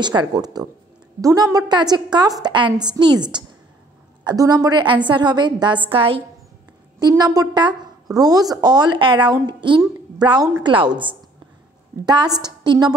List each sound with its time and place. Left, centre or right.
0.0 s a woman's voice: centre
4.2 s a woman's voice: centre
12.4 s a woman's voice: centre